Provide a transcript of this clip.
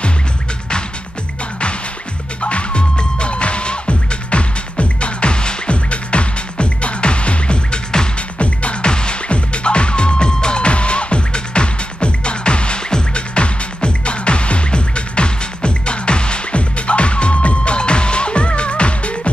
(no speech)